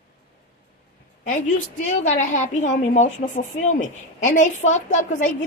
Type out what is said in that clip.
And you still got a happy home, emotional fulfillment. And they fucked up because they get